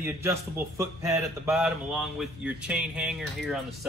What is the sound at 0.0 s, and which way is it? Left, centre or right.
A man's voice, centre.